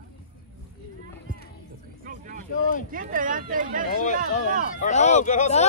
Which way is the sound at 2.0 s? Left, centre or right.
Right.